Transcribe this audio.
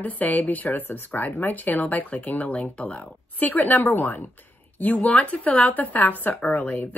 To say, be sure to subscribe to my channel by clicking the link below. Secret number one, you want to fill out the FAFSA early.